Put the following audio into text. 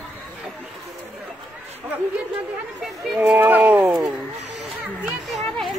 Wow.